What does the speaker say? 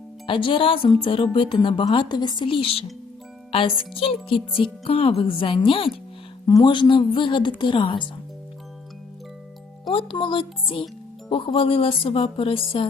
Адже разом це робити набагато веселіше. А скільки цікавих занять можна вигадати разом. От молодці, похвалила сова поросят.